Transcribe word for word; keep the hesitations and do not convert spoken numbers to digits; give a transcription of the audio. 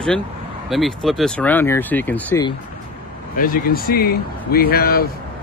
Let me flip this around here so you can see. As you can see, we have